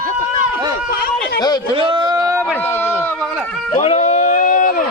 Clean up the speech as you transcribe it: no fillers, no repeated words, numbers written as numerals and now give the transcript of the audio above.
ஏய்.